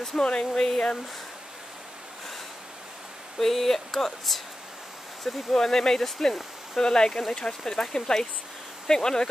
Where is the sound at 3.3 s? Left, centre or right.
Centre.